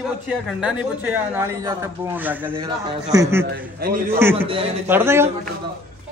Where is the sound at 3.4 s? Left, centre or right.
Right.